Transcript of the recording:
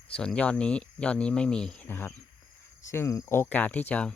ส่วนยอดนี้ไม่มีนะครับ ซึ่งโอกาสที่จะ